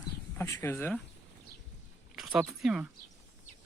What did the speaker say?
Bak şu gözlere. Çok tatlı değil mi?